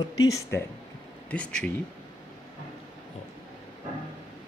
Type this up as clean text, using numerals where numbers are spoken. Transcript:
Notice that this tree.